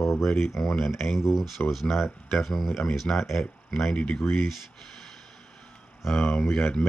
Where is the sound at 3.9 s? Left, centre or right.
Centre.